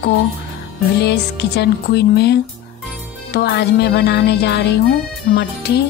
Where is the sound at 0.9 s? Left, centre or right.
Left.